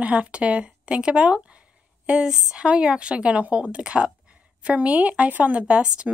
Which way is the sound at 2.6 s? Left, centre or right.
Right.